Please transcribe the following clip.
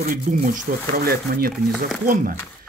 Думают, что отправлять монеты незаконно.